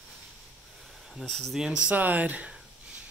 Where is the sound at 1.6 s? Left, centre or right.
Centre.